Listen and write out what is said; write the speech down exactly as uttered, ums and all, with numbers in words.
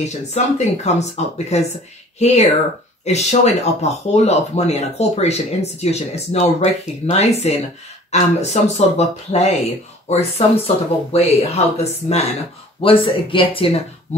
Something comes up because here is showing up a whole lot of money, and a corporation institution is now recognizing um, some sort of a play or some sort of a way how this man was getting.